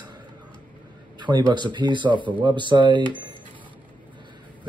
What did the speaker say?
20 bucks a piece off the website.